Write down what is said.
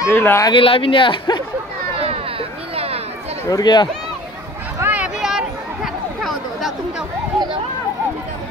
गैला गैला बिनिया और गया। अभी और उठाओ दो, तुम जाओ।